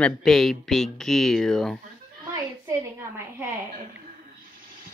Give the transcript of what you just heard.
My baby girl. Mine is sitting on my head.